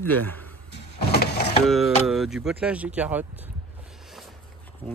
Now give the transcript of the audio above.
Du bottelage des carottes. On